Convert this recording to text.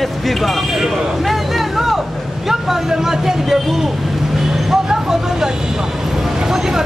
Viva! Mais lelo yo parlementaire debout, oza kozonga nsima soki.